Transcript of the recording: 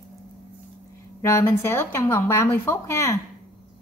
Rồi mình sẽ ướp trong vòng 30 phút ha.